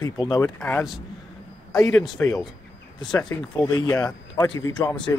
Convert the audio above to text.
People know it as Aidensfield, the setting for the ITV drama series.